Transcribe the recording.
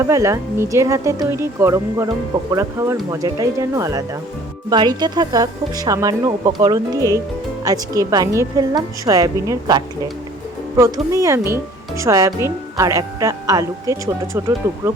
বেলা নিজের হাতে তৈরি গরম গরম পকোড়া খাওয়ার মজাটাই যেন আলাদা। বাড়িতে থাকা খুব সামান্য উপকরণ দিয়েই আজকে বানিয়ে ফেললাম সয়াবিনের কাটলেট। প্রথমেই আমি সয়াবিন আর একটা আলুকে ছোট ছোট টুকরো।